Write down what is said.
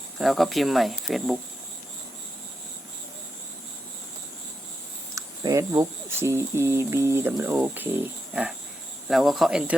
แล้วก็พิมพ์ใหม่ Facebook Facebook CEBOOK อ่ะเราก็เคาะ enter.